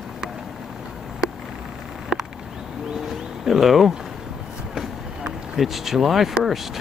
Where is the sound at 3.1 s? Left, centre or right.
Centre.